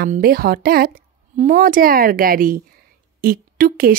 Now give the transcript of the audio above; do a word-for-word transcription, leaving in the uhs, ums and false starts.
থামবে হঠাৎ মজার গাড়ি, একটু।